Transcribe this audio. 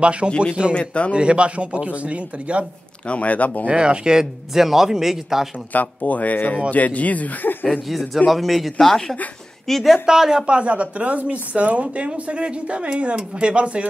Baixou um pouquinho. Nitrometano. Ele rebaixou um pouquinho o cilindro, tá ligado? Não, mas dá bom. É, acho que é 19,5 de taxa, mano. Tá, porra, é diesel? É diesel, 19,5 de taxa. E detalhe, rapaziada, transmissão tem um segredinho também, né? Revela o segredo.